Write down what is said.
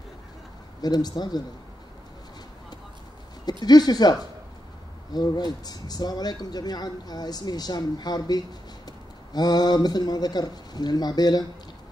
بدأ مستعجل. Introduce yourself. Alright. السلام عليكم جميعا. اسمي هشام المحاربي. مثل ما ذكر من المعبيلة.